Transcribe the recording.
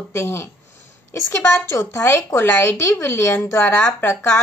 होते हैं। इसके बाद चौथा है कोलाइडी विलयन द्वारा प्रकाश।